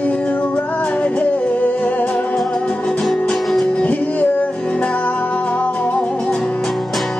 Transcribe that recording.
You right here, here now.